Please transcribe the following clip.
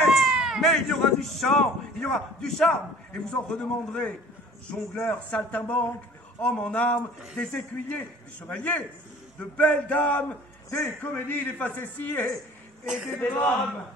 Mais il y aura du chant, il y aura du charme, et vous en redemanderez. Jongleurs, saltimbanques, hommes en armes, des écuyers, des chevaliers, de belles dames, des comédies, des facéties et des drames.